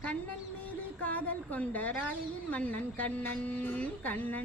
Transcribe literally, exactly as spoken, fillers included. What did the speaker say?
கண்ணன் மீது காதல் கொண்ட ராதையின் மன்னன் கண்ணன். கண்ணன்.